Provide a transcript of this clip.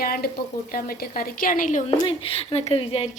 ഇപ്പോൾ കൂട്ടാൻ പറ്റിയ കറിക്കാണെങ്കിലും ഒന്നും എന്നൊക്കെ വിചാരിക്കും.